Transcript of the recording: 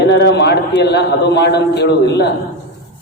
ಏನಾರ ಮಾಡ್ತೀಯಲ್ಲ ಅದು ಮಾಡಂತ ಹೇಳುವುದಿಲ್ಲ.